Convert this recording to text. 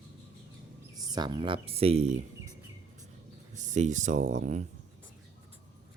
สำหรับ 4 42